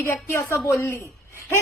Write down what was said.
व्यक्ती असं बोलली. हे.